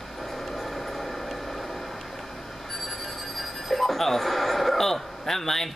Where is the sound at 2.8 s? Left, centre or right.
Centre.